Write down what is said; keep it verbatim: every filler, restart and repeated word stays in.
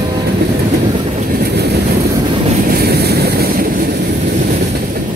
(no speech)